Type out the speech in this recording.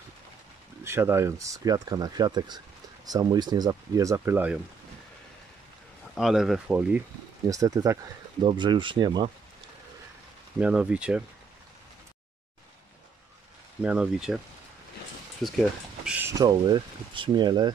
Siadając z kwiatka na kwiatek, samoistnie je zapylają. Ale we folii niestety tak dobrze już nie ma. Mianowicie wszystkie pszczoły, trzmiele